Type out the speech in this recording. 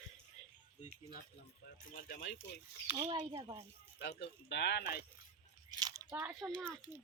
2-3 হাত লম্বা। তোমার জামাই কই? ও আইরা ভাই। তাও তো দা নাই। বাসনা আছে।